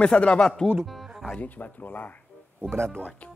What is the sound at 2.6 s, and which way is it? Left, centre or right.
Speech, right.